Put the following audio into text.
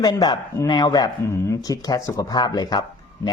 เป็นแบบแนวแบบคิดแคทสุขภาพเลยครับ